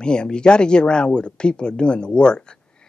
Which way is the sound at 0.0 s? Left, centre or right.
Left.